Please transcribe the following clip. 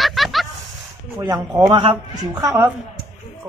ก็ยังพอมาครับ หิวข้าวครับ